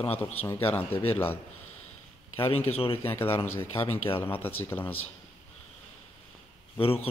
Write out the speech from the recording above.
Motor qismiga garantiya beriladi. Kabinka so'rayotgan akalarimizga kabinkali mototsiklimiz.